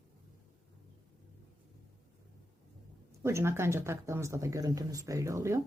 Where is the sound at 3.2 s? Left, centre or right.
Centre.